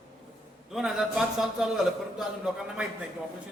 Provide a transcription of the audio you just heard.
2005 साल चालू झालं, परंतु अजून लोकांना माहित नाही की ऑपरेशन.